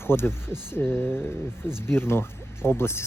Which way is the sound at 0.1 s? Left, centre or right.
Left.